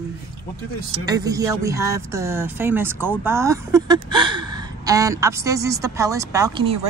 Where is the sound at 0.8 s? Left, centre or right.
Centre.